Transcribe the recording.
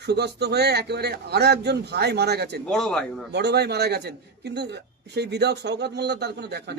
সুগস্ত হয়ে একেবারে আরো একজন ভাই মারা গেছেন, বড় ভাই মারা গেছেন, কিন্তু সেই বিধায়ক শওকত মোল্লা তার কোনো দেখা নেই।